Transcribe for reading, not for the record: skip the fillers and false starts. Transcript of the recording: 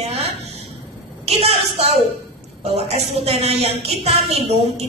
Kita harus tahu bahwa es Lutena yang kita minum.